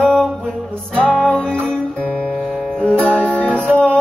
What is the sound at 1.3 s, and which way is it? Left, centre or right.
Music, left.